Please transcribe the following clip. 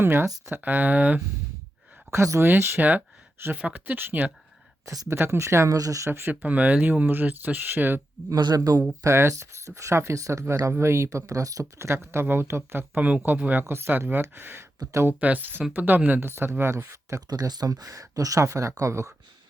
Natomiast okazuje się, że faktycznie, to sobie tak myślałem, może szef się pomylił, może coś się, może był UPS w szafie serwerowej i po prostu traktował to tak pomyłkowo jako serwer, bo te UPS są podobne do serwerów, te, które są do szaf rakowych.